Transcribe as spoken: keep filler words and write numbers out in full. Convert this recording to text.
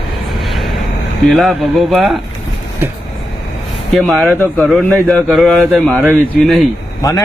પેલા ભગોબા કે મારે તો કરોડ નહીં, દસ કરોડ આવે તો મારે વેચવી નહીં. મને.